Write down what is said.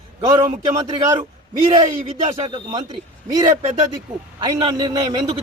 గౌరవ ముఖ్యమంత్రి గారు, మీరే ఈ విద్యాశాఖకు మంత్రి, మీరే పెద్ద దిక్కు, అయినా నిర్ణయం ఎందుకు?